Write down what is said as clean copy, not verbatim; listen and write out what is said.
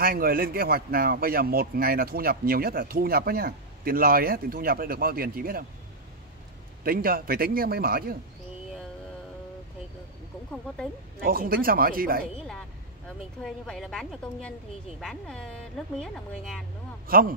Hai người lên kế hoạch nào bây giờ một ngày là thu nhập nhiều nhất là thu nhập á nha, tiền lời á, tiền thu nhập ấy được bao tiền chị biết không? Tính chưa? Phải tính chứ mới mở chứ. Thì cũng không có tính. Ô, không tính sao mở chị vậy? Nghĩ là mình thuê như vậy là bán cho công nhân thì chỉ bán nước mía là 10.000 đúng không? Không.